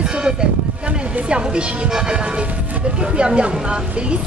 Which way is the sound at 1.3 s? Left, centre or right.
Right.